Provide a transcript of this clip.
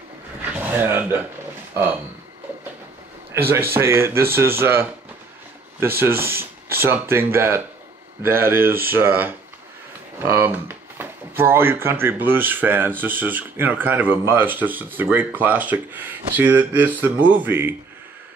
And as I say, this is something that is for all you country blues fans. This is, you know, kind of a must. It's the great classic. See, that it's the movie.